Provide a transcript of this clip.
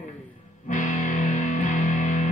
(no speech)